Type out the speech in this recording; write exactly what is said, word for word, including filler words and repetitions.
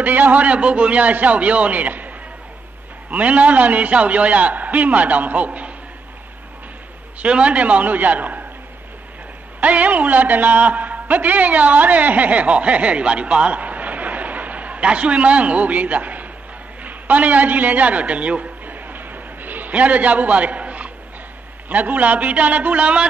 တရားဟောတဲ့ပုဂ္ဂိုလ်များလျှောက်ပြောနေတာ မင်းသားကနေလျှောက်ပြောရပြီးမှတောင်မဟုတ်။ ရွှေမန်းတင်မောင်တို့ကြတော့ အရင်မူလတနာမကင်းညာပါနဲ့ ဟဲ့ဟဲ့ဟောဟဲ့ဟဲ့ဒီပါဒီပါလား။ ဒါရွှေမန်းကိုပြိဿပန္နရာကြည်လင်ကြတော့တမျိုး ခင်ဗျားတို့ကြားဘူးပါလေ။ နကုလပိတာနကုလမ